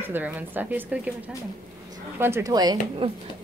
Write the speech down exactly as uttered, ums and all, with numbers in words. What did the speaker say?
To the room and stuff. You just gotta give her time. She wants her toy.